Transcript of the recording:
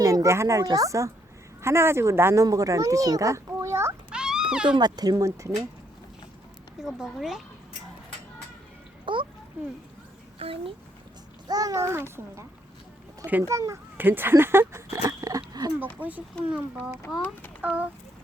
했는데 하나를 줬어? 하나 가지고 나눠 먹으라는 뜻인가? 이거 뭐야? 포도맛 델몬트네. 이거 먹을래? 어? 응. 아니. 포도 맛인다. 괜찮아. 괜찮아? 그럼 먹고 싶으면 먹어. 어.